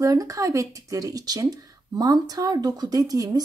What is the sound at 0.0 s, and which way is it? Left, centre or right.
A woman's voice, right.